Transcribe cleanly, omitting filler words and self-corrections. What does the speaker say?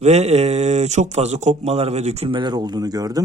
Ve çok fazla kopmalar ve dökülmeler olduğunu gördüm.